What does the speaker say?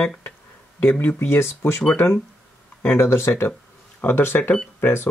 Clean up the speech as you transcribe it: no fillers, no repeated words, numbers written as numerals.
WPS push button and other setup. Other setup, press.